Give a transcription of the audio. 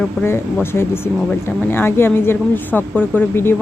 উপরে বসাই দিছি মোবাইলটা। মানে আগে আমি যেরকম শখ করে করে ভিডিও।